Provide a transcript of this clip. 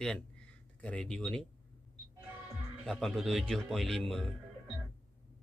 Kan. Tekan radio ni 87.5.